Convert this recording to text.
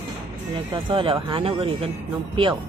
แดงซอยๆ แล้วหาแนวอื่นอีกกัน นมเปรี้ยว